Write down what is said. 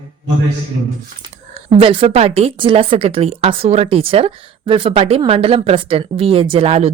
ഉപദേശങ്ങളും. Welfare party ജില്ലാ secretary Azoora teacher, welfare party മണ്ഡലം president VA.